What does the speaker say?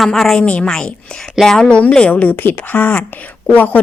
ำอะไรใหม่ ๆ แล้วล้มเหลวหรือผิดพลาด กลัวคน